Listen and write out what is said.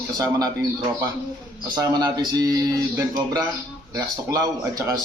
Kasama natin yung tropa. Kasama natin si Ben Cobra, Rex Tuklaw, at saka